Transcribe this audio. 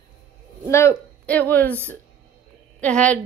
Nope, it had